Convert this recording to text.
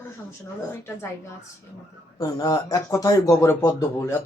কোনো সমস্যা না, ওরকম একটা জায়গা আছে আমাদের। না, এক কথায় গোবরে পদ্ম ফুল। এত।